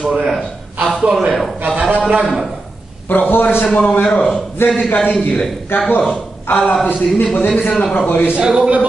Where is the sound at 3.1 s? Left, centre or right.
Left.